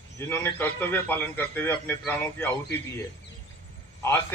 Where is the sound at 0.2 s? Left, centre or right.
Centre.